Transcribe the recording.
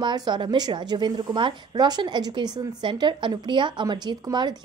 Saurabh Mishra, Jivendra Kumar, Roshan education centre, Anupriya, Amarjeet Kumar,